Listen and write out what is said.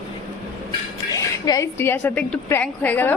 Guys, রিয়ার সাথে একটু prank হয়ে গেল।